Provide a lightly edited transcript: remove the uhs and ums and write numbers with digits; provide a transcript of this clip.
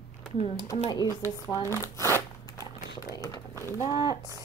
I might use this one. Actually, don't need that.